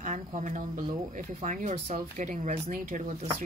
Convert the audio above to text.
and comment down below if you find yourself getting resonated with this